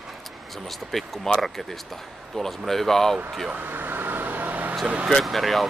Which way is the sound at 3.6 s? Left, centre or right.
Right.